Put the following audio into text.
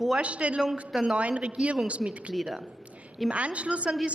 Vorstellung der neuen Regierungsmitglieder. Im Anschluss an diese